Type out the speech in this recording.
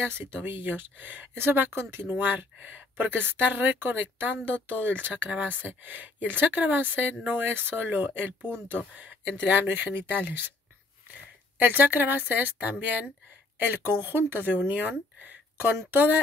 Y tobillos. Eso va a continuar porque se está reconectando todo el chakra base. Y el chakra base no es solo el punto entre ano y genitales. El chakra base es también el conjunto de unión con toda